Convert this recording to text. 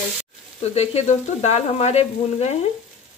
तो देखिए दोस्तों, दाल हमारे भून गए हैं।